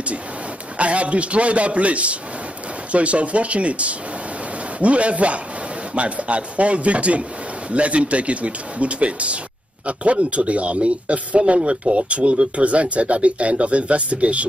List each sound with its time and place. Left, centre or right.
0.7 s a man's voice: right